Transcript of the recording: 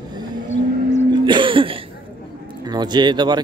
Мына жерде бар.